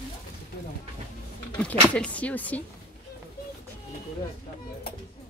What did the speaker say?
Donc il y a celle-ci aussi.